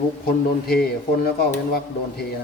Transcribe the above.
คนโดนเท คนแล้วก็เว้นวรรคโดนเทนะ